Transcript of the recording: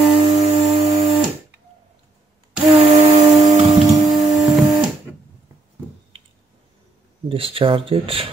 Discharge it.